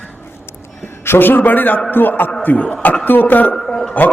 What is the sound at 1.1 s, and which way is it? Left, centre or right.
A man's voice, left.